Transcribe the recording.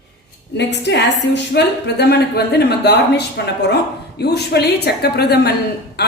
Next as usual பிரதமனுக்கு வந்து நம்ம Cornish பண்ண போறோம். யூஸ்வலி சக்க பிரதமன்.